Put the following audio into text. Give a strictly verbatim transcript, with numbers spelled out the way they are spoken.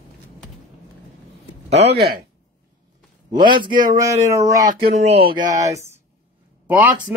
Okay. Let's get ready to rock and roll, guys. Box